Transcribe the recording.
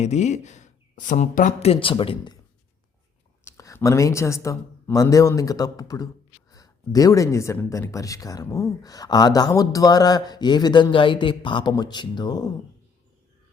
అనేది సంప్రాప్తించబడింది. మనం ఏం చేస్తాం? మందే ఉంది ఇంకా తప్పు. ఇప్పుడు దేవుడు ఏం చేశాడంటే దానికి పరిష్కారము, ఆదాము ద్వారా ఏ విధంగా అయితే పాపం వచ్చిందో.